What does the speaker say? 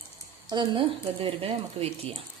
അതൊന്ന് വെന്ത് വരുമ്പോൾ നമുക്ക് വെയിറ്റ് ചെയ്യാം.